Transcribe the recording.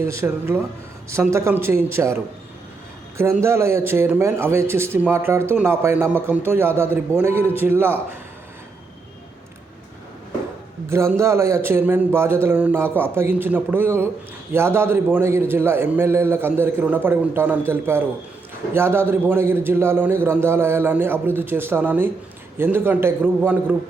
లో సంతకం చేయించారు. గ్రంథాలయ చైర్మన్ అవే చిస్తి మాట్లాడుతూ, నాపై నమ్మకంతో యాదాద్రి భువనగిరి జిల్లా గ్రంథాలయ చైర్మన్ బాధ్యతలను నాకు అప్పగించినప్పుడు యాదాద్రి భువనగిరి జిల్లా ఎమ్మెల్యేలకు అందరికీ రుణపడి ఉంటానని తెలిపారు. యాదాద్రి భువనగిరి జిల్లాలోని గ్రంథాలయాలన్నీ అభివృద్ధి చేస్తానని, ఎందుకంటే గ్రూప్ 1, గ్రూప్